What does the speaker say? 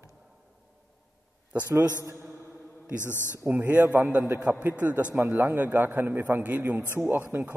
Das löst dieses umherwandernde Kapitel, das man lange gar keinem Evangelium zuordnen konnte.